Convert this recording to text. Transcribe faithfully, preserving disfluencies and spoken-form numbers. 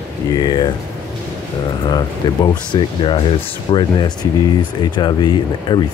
Yeah. Uh-huh. They're both sick. They're out here spreading S T Ds, H I V, and everything.